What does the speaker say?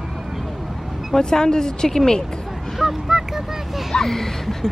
What sound does a chicken make?